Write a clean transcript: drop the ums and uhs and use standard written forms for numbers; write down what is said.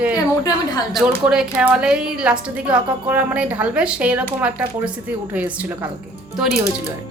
মোটে আমি ঢালতাম। জোর করে খেওয়ালেই লাস্টের দিকে অক অক করা মানে ঢালবে, সেই রকম একটা পরিস্থিতি উঠে এসেছিল কালকে, তৈরি হয়েছিল।